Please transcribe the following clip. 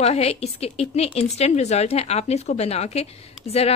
है, इसके इतने इंस्टेंट रिजल्ट हैं। आपने इसको बना के ज़रा।